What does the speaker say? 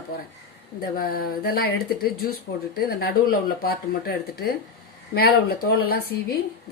போகிறேன். இந்த இதெல்லாம் எடுத்துட்டு ஜூஸ் போட்டுட்டு இந்த நடுவில் உள்ள பார்ட்டு மட்டும் எடுத்துட்டு மேலே உள்ள தோலெல்லாம் சீவி.